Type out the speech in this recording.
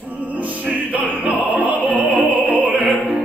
Usci dall'amore.